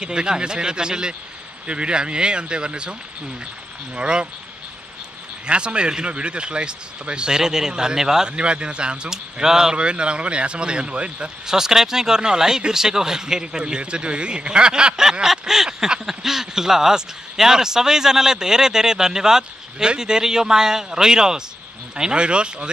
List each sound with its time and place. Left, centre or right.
0.0 s speech: right
5.5 s speech: right
8.3 s speech: right
9.1 s speech: centre
9.8 s speech: right
11.4 s speech: centre